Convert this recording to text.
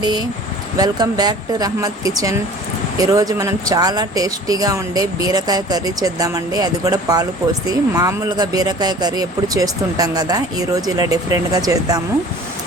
Welcome back to Rahmath kitchen. ఈరోజు మనం చాలా టేస్టీగా ఉండే బీరకాయ కర్రీ చేద్దామండి. అది కూడా పాలు పోసి. మామూలుగా బీరకాయ కర్రీ ఎప్పుడు చేస్తుంటాం కదా, ఈరోజు ఇలా డిఫరెంట్గా చేద్దాము.